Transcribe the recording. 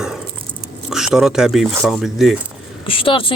Quşlara təbii vitamindir. Quşlar üçün.